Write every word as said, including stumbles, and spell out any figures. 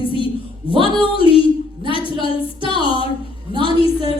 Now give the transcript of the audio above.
One and only natural star Nani sir.